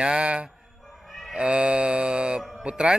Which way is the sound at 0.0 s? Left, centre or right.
Right.